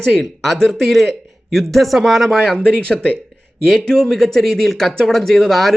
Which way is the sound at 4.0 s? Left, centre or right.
Centre.